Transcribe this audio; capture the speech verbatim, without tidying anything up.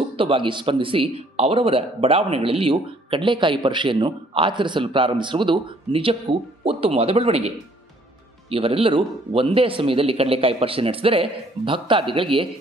ಸೂಕ್ತವಾಗಿ ಸ್ಪಂದಿಸಿ ಅವರವರ ಬಡಾವಣೆಗಳಲ್ಲಿಯೂ ಕಡಲೆಕಾಯಿ ಪರಿಷೆಯನ್ನು ಆಚರಿಸಲು ಪ್ರಾರಂಭಿಸಿರುವುದು ನಿಜಕ್ಕೂ ಉತ್ತಮವಾದ ಬೆಳವಣಿಗೆ. ಇವರೆಲ್ಲರೂ ಒಂದೇ ಸಮಯದಲ್ಲಿ ಕಡಲೆಕಾಯಿ ಪರಿಷೆ ನಡೆಸಿದರೆ ಭಕ್ತಾದಿಗಳಿಗೆ.